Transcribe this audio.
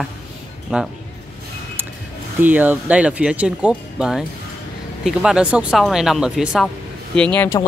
Đó. Thì đây là phía trên cốp đấy. Thì cái vạt sốc sau này nằm ở phía sau. Thì anh em trong